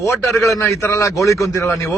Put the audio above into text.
ವೋಟರ್ಗಳನ್ನ ಈ ತರ ಎಲ್ಲ ಗೋಳಿಕೊಂತಿರಲ್ಲ ನೀವು.